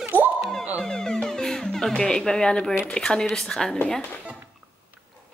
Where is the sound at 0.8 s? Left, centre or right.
Centre.